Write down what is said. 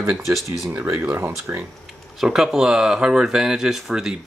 I've been just using the regular home screen. So a couple of hardware advantages for the